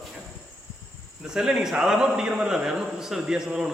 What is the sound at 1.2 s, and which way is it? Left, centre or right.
A man's voice, centre.